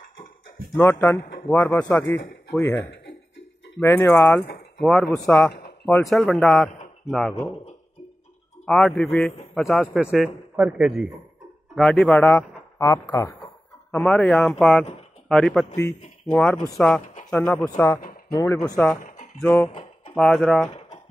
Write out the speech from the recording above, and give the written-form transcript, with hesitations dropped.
9 ton ग्वार भूसा की हुई है। बेनीवाल ग्वार भूसा होलसेल भंडार नागौर, 8 रुपये 50 पैसे पर केजी। गाड़ी भाड़ा आपका। हमारे यहाँ पर हरी पत्ती, ग्वार भूसा, चना भूसा, मूंगफली भूसा, जौ, बाजरा।